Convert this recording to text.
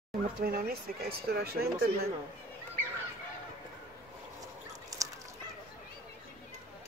Mrtvý náměstek, a jestli to dáš na internet.